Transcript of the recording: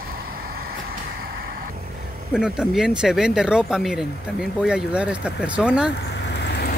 Bueno, también se vende ropa, miren. También voy a ayudar a esta persona.